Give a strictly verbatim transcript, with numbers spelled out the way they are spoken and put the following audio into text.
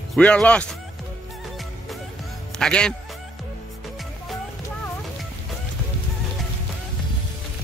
We are lost. Again.